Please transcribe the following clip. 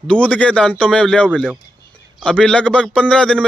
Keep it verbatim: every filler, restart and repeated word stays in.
दूध के दांतों में ले आओ ले आओ। अभी लगभग पंद्रह दिन में।